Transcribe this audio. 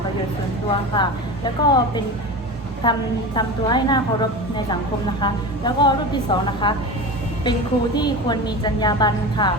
ประโยชน์ส่วนตัวค่ะ แล้วก็เป็น ทำตัวให้น่าเคารพในสังคมนะคะ แล้วก็รูปที่สองนะคะ เป็นครูที่ควรมีจรรยาบรรณค่ะ